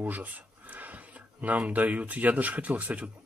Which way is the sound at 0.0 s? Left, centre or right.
Right.